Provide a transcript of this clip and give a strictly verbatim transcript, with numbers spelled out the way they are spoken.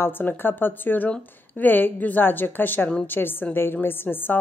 Altını kapatıyorum ve güzelce kaşarımın içerisinde erimesini sağlıyorum.